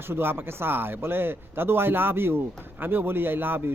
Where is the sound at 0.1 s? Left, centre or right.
Right.